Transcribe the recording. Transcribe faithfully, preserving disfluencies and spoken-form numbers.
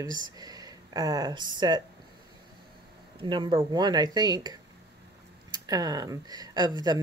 Uh, set number one, I think, um, of the